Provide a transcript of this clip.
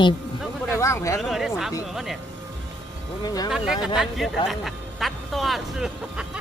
ผมบ่ได้วางแผน เลยได้สามมือมันเนี่ย ผมไม่หยัง ตัดเล็กกับตัดคิดตัดตัวซื้อ